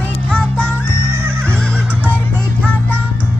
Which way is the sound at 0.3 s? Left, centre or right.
Left.